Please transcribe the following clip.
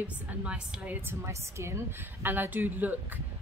Gives a nice layer to my skin, and I do look